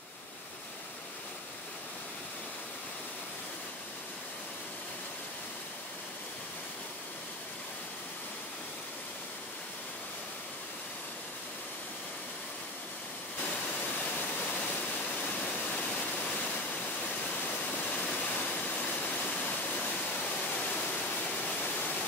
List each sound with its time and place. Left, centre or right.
15.0 s waterfall: left
20.2 s a sound: left
21.3 s waterfall: left